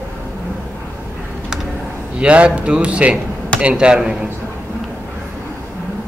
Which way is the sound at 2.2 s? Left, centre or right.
Centre.